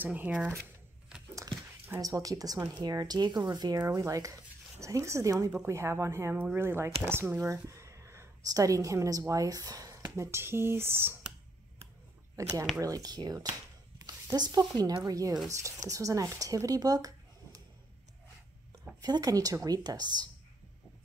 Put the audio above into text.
In here. Might as well keep this one here. Diego Rivera, we like. I think this is the only book we have on him. We really liked this when we were studying him and his wife. Matisse. Again, really cute. This book we never used. This was an activity book. I feel like I need to read this.